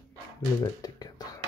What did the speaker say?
Le 24.